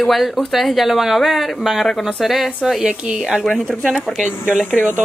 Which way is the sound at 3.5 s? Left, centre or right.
Centre.